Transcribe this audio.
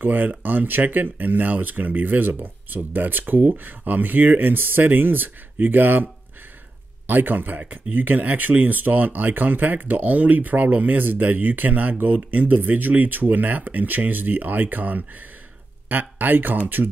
Go ahead, uncheck it, and now it's going to be visible. So that's cool. Here in settings, you got icon pack. You can actually install an icon pack. The only problem is that you cannot go individually to an app and change the icon to